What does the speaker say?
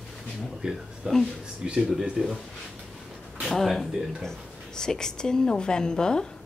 Okay, start. You say today's date, no? And time, date and time. 16 November.